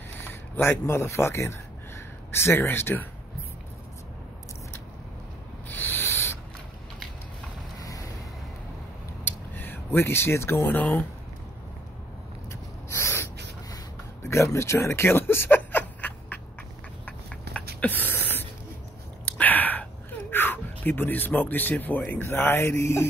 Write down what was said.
Like motherfucking cigarettes do. Wicked shit's going on. The government's trying to kill us. People need to smoke this shit for anxiety.